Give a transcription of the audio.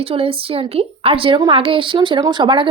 চলে এসেছি আর কি। আর যেরকম আগে এসেছিলাম সেরকম সবার আগে।